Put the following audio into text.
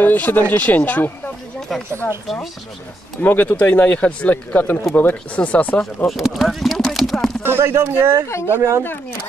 70. Dobrze, dziękuję ci bardzo. Mogę tutaj najechać z lekka ten kubełek Sensasa. O. Dobrze, dziękuję ci bardzo. Tutaj do mnie, Damian.